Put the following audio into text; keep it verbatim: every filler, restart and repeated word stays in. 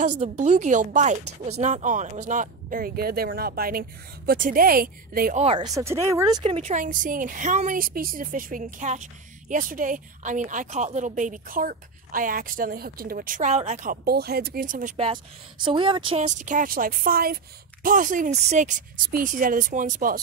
Because the bluegill bite was not on. It was not very good. They were not biting. But today, they are. So today, we're just gonna be trying seeing how many species of fish we can catch. Yesterday, I mean, I caught little baby carp. I accidentally hooked into a trout. I caught bullheads, green sunfish, bass. So we have a chance to catch like five, possibly even six species out of this one spot.